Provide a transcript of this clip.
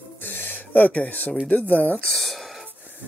Okay, so we did that.